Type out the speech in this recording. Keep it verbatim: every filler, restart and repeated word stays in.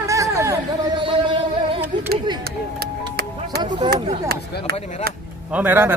Satu tiga. Apa ini merah? Oh, merah, merah.